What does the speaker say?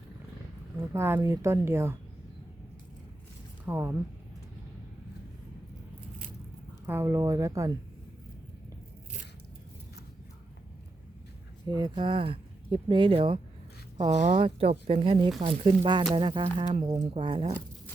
โหระพามีต้นเดียว หอม เพราโรยไว้ก่อน โอเคค่ะ คลิปนี้เดี๋ยว ขอจบเพียงแค่นี้ก่อนขึ้นบ้านแล้วนะคะ5 โมงกว่าแล้ว